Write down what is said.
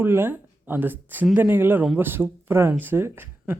அந்த சிந்தனைகள்லாம் ரொம்ப சூப்பராக இருந்துச்சு.